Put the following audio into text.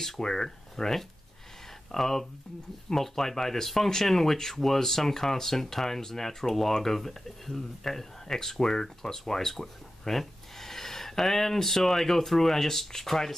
Squared, right? Multiplied by this function, which was some constant times the natural log of x squared plus y squared, right? And so I go through and I just try to